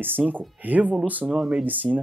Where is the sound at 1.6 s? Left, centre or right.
Right.